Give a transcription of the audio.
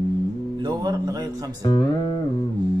Lower لغاية 5.